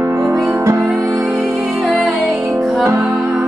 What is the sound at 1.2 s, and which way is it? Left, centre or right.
Music, centre.